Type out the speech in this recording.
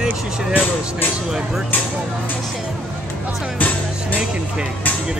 Snakes, you should have a Snakes-Alive birthday party. I should. I'll tell my mom about that. Snake and cake. You get